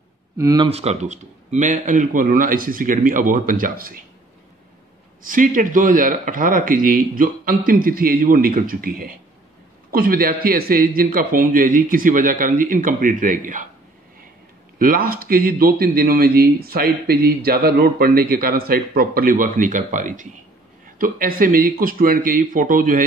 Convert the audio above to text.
नमस्कार दोस्तों, मैं अनिल कुमार लूणा, ICC academy Abohar Punjab से। CTET 2018 की जी जो अंतिम तिथि है जी वो निकल चुकी है। कुछ विद्यार्थी ऐसे हैं जिनका फॉर्म जो है जी किसी वजह कारण जी इनकम्प्लीट रह गया। लास्ट के जी 2-3 दिनों में जी साइट पे जी ज़्यादा लोड पड़ने के कारण site properly work नहीं कर पा रही थी। तो ऐसे में जी कुछ स्टूडेंट के फोटो जो है।